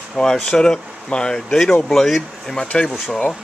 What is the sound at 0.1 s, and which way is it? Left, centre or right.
Speech, centre.